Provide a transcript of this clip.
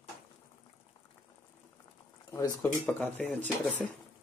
और इसको भी पकाते हैं अच्छी तरह से।